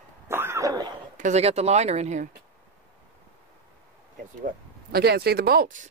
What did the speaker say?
Because I got the liner in here. Can't see what? I can't see the bolts.